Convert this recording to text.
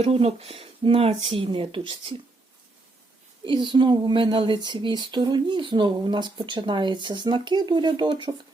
Візерунок на цій ниточці. І знову ми на лицевій стороні, знову у нас починається з накиду рядочок.